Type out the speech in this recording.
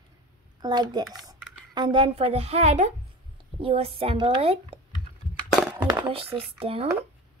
Like this. And then for the head, you assemble it. You push this down.